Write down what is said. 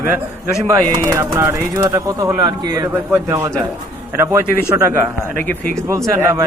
জসিম ভাই, এই আপনার এই জোড়াটা কত হলে আর কি দেওয়া যায়? এটা 3500 টাকা। এটা কি ফিক্সড বলছেন না ভাই?